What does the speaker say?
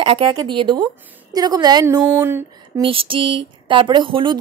একে একে দিয়ে দেবো, যেরকম দেয় নুন, মিষ্টি, তারপরে হলুদ।